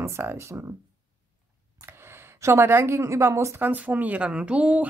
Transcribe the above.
Sternzeichen. Schau mal, dein Gegenüber muss transformieren. Du